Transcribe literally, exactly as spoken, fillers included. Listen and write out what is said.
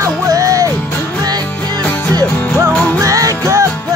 Way to make you too. Won't make up.